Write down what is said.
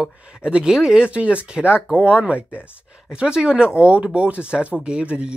And the gaming industry just cannot go on like this, especially when all the most successful games of the